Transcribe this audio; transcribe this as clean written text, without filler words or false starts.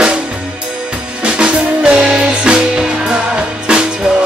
ทะเลสีครามที่เธอ